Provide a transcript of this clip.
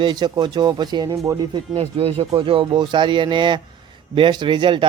જોઈ શકો છો, પછી એની બોડી ફિટનેસ જોઈ શકો છો. બહુ સારી અને બેસ્ટ રિઝલ્ટ.